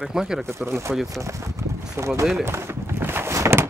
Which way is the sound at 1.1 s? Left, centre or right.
Right.